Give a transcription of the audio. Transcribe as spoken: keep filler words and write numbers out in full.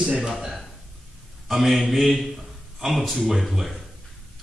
Say about that? I mean, me, I'm a two-way player.